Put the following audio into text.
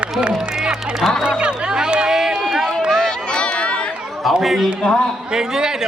ฮะ เอาอีกนะฮะ เพลงที่ได้เดี๋ยว